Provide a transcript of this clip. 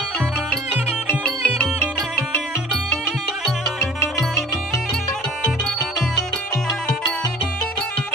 (no speech)